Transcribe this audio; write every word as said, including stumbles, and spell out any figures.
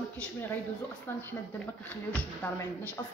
ما كاينش ملي غيدوزو أصلا. حنا الدم ما كنخليوش في الدار، ما عندناش أصلا.